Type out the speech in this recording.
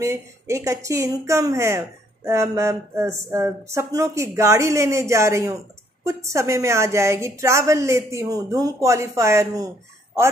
में एक अच्छी इनकम है, सपनों की गाड़ी लेने जा रही हूँ, कुछ समय में आ जाएगी, ट्रैवल लेती हूँ, धूम क्वालिफायर हूँ। और।